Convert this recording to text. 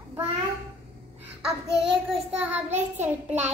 Bye. आपके लिए कुछ तो हमने सरप्राइज।